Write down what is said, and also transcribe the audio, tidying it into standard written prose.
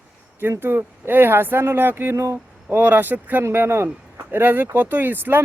কিন্তু এই হাসানুল হক ইনু ও রাশেদ খান মেনন এরা যে কত ইসলাম।